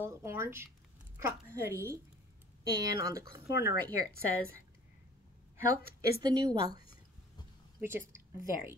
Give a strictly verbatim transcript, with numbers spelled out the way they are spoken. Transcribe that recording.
Orange crop hoodie, and on the corner right here it says, "Health is the new wealth," which is very